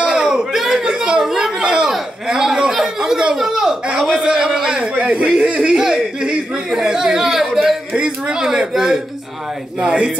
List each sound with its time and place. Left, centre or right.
0.0 s a sound: centre
4.1 s speech: centre
7.9 s speech: centre